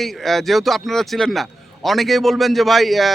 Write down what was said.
যেহেতু আপনারা ছিলেন না, অনেকেই বলবেন যে ভাই।